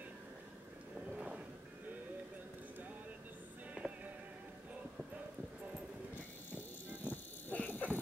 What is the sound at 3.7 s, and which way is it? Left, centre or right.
Music, right.